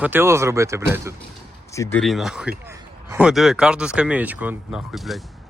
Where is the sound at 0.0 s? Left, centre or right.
Centre.